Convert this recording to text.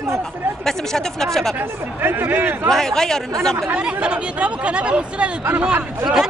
بس مش هتفنى بشبابها، وهيغير النظام بتاعها. كانوا بيضربوا قنابل مثيرة للدموع.